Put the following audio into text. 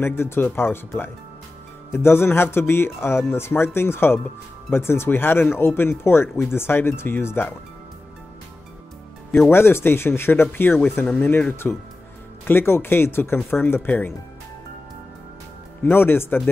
Connected to the power supply. It doesn't have to be on the SmartThings Hub, but since we had an open port, we decided to use that one. Your weather station should appear within a minute or two. Click OK to confirm the pairing. Notice that